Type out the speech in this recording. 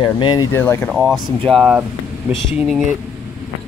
Manny did like an awesome job machining it.